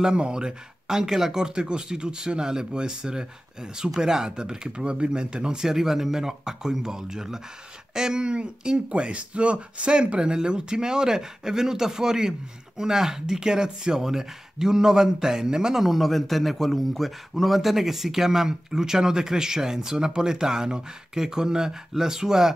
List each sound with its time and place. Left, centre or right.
0.0 s speech: right
4.6 s speech: right
5.6 s speech: centre
15.8 s speech: centre